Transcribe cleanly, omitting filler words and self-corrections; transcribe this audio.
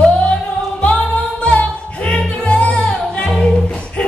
No more, no more. Hit the road, Jack.